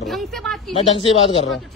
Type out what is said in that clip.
ढंग से बात कीजिए। मैं ढंग से बात कर रहा हूँ।